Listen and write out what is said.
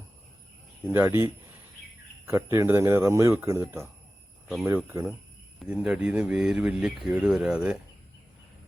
ഇതിന്റെ അടി കട്ട് ചെയ്യേണ്ടത് എങ്ങനെ? റമ്മിൽ വെക്കുകയാണ് കേട്ടോ, റമ്മിൽ വെക്കുകയാണ്. ഇതിന്റെ അടിയിൽ നിന്ന് വേര് വലിയ കേട് വരാതെ.